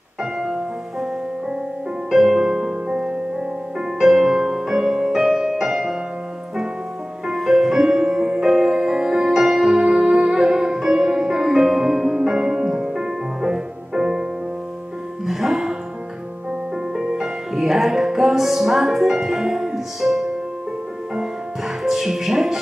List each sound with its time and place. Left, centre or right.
0.2 s music: centre
2.0 s music: centre
7.2 s music: centre
15.2 s music: centre
16.9 s music: centre